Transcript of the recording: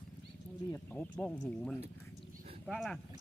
ไม่ดีตบบ้องหูมัน ก็ล่ะ